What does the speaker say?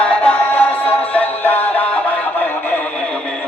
আমার কেউ নেই। তুমি।